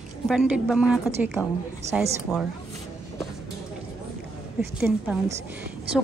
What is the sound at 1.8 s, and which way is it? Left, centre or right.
Speech, centre.